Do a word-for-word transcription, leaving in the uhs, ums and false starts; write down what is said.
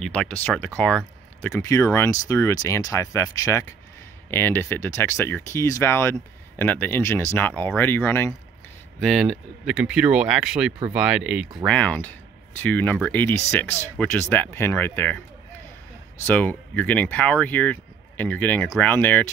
You'd like to start the car, the computer runs through its anti-theft check, and if it detects that your key is valid and that the engine is not already running, then the computer will actually provide a ground to number eighty-six, which is that pin right there. So you're getting power here and you're getting a ground there.